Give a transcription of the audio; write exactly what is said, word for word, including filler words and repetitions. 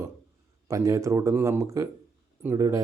പഞ്ചായത്ത് റോഡിൽ നിന്ന് നമുക്ക് ഇങ്ങോട്ട്.